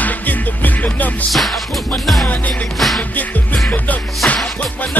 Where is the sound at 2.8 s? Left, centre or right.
Centre.